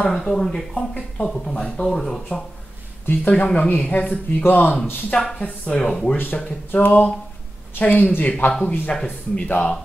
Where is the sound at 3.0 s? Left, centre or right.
Left.